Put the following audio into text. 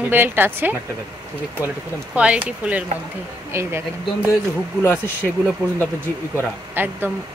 Belt আছে, একটা bag খুবই কোয়ালিটিফুল, কোয়ালিটি ফুলের মধ্যে। এই দেখেন একদম যে হুকগুলো আছে সেগুলো পর্যন্ত আপনি ই করা একদম।